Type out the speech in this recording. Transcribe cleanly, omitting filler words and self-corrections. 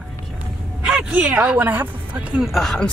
Heck yeah! Oh, and I have a fucking, I'm